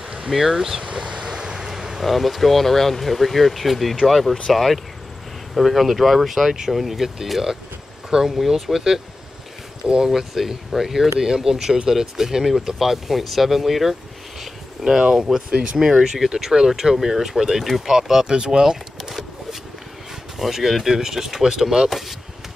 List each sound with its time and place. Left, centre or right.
0.3 s speech: centre
0.9 s vehicle: right; by 2.0 s centre
2.0 s speech: centre
8.4 s speech: centre
8.7 s speech: centre
10.1 s speech: centre
11.2 s speech: right
12.4 s speech: centre
14.4 s a sound: centre
15.0 s speech: right
15.8 s speech: centre
18.3 s speech: right
18.6 s a sound: centre
20.3 s speech: centre